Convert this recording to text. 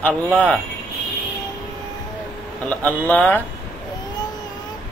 আল্লাহ আল্লাহ।